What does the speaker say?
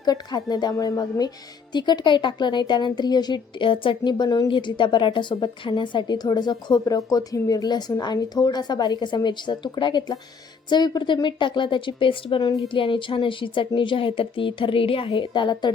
तिखट खात नाही, त्यामुळे मग मी तिखट काही टाकलं नाही. त्यानंतर ही अशी चटणी बनवून घेतली त्या पराठ्यासोबत खाण्यासाठी. थोडंसं खोबरं, कोथिंबीर, लसूण आणि थोडासा बारीक असा मिरचीचा तुकडा घेतला, चवीपुरतं मीठ टाकला, त्याची पेस्ट बनवून घेतली आणि छान अशी चटणी जी आहे तर ती इथं रेडी आहे. त्याला.